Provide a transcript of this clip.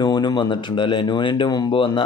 നൂനും വന്നിട്ടുണ്ട് അല്ലേ? നൂനിന്റെ മുമ്പ് വന്ന